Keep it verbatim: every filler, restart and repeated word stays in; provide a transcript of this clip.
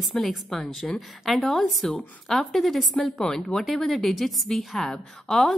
Decimal expansion, and also after the decimal point, whatever the digits we have, all